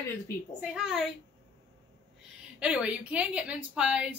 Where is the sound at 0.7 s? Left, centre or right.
Centre.